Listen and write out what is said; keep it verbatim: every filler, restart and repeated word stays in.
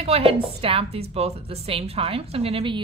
Go ahead and stamp these both at the same time. So I'm gonna be